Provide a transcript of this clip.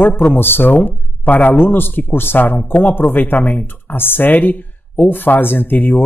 Promoção para alunos que cursaram com aproveitamento a série ou fase anterior.